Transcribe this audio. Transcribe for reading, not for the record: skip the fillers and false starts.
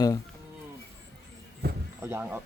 เอายางเอา